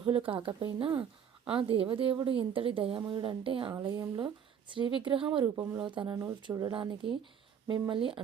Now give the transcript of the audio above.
అర్హులు కాకపోయినా ఆ దేవదేవుడు ఎంతటి దయామయుడంటే ఆలయంలో శ్రీ విగ్రహం రూపంలో తనను చూడడానికి మిమ్మల్ని.